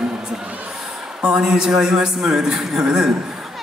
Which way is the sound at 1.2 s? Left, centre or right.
Centre.